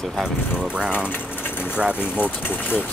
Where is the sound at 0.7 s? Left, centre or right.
Centre.